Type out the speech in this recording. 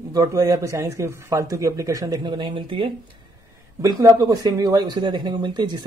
Bloatware या फिर Chinese की फालतू की एप्लीकेशन देखने को नहीं मिलती है। बिल्कुल आप लोग को सेम UI उसी तरह देखने को मिलती है जिस